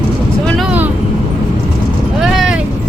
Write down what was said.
Sonu, ઓય.